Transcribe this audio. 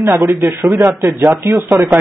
নাগরিকদের সুবিধার্থে জাতীয় স্তরে।